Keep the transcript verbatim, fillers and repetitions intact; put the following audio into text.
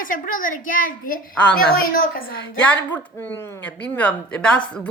Arkadaşlar buralara geldi ve Anladım. oyunu o kazandı. Yani bu hmm, bilmiyorum ben.